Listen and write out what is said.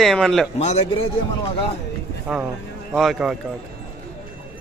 ఏమనలేవు. మా దగ్గర అయితే ఏమను. Okay okay okay.